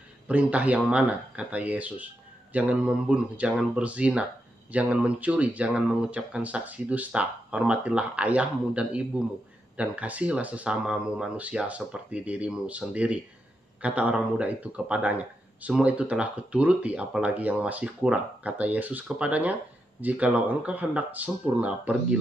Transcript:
Perintah yang mana? Kata Yesus. Jangan membunuh, jangan berzina, jangan mencuri, jangan mengucapkan saksi dusta, hormatilah ayahmu dan ibumu, dan kasihilah sesamamu manusia seperti dirimu sendiri. Kata orang muda itu kepadanya, semua itu telah kuturuti, apalagi yang masih kurang. Kata Yesus kepadanya, jikalau engkau hendak sempurna, pergilah.